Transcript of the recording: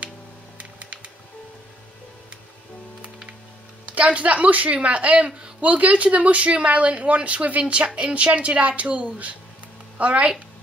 Down to that mushroom island. We'll go to the mushroom island once we've enchanted our tools. Alright?